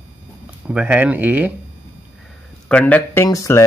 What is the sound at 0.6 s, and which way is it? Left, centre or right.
Speech, centre.